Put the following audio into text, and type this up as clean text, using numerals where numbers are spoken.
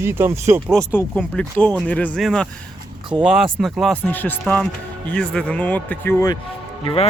Там все, просто укомплектований, резина, класна, класний ще стан їздити. Ну от такі ой. Івеко.